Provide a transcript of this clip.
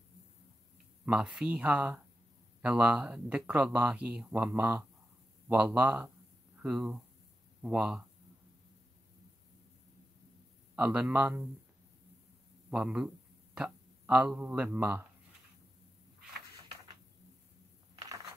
Ma fiha illa dhikrallahi wa ma walahu wa aliman wa muta'allima.